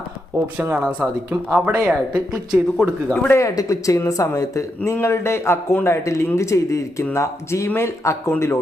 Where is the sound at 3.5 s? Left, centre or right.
Left.